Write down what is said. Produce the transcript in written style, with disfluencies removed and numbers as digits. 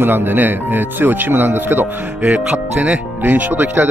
なんでね、強いチームなんですけど、勝ってね、連勝といきたい。